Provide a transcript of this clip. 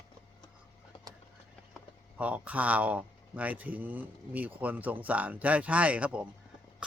ออกข่าวไงถึงมีคนสงสารใช่ใช่ครับผม